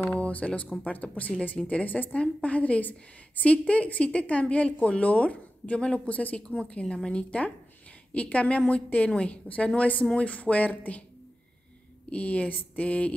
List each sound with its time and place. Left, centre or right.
0.1 s a woman's voice: left
12.1 s a woman's voice: left